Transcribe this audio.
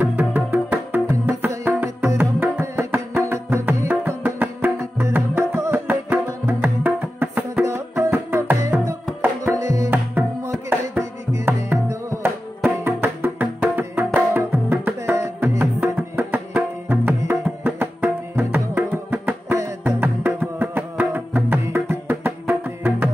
එනිසයි මෙතරම් නෑ ගෙනලත වී කඳුලින් නිතරම කාලෙ ගෙවන්නේ. සදා කල්ම මේ දුක් කඳුලේ මගේ දිවි ගෙවේදෝ. මේ ජීවිතේ මා පෑවේ සෙනෙහේ ඒ ඈ තෙමේදෝ ඈ දන්නවා. මේ ජීවිතේ.